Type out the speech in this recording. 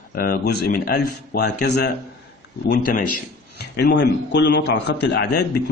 جزء من 1000، وهكذا وانت ماشي. المهم كل نقطة على خط الأعداد.